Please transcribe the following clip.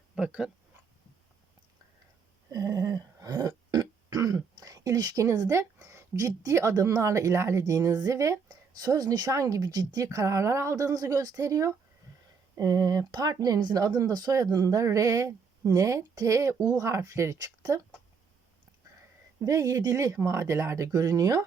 Bakın. İlişkinizde ciddi adımlarla ilerlediğinizi ve söz nişan gibi ciddi kararlar aldığınızı gösteriyor. Partnerinizin adında soyadında R, N, T, U harfleri çıktı. Ve yedili vadelerde görünüyor.